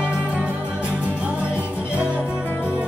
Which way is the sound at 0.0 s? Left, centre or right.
Right.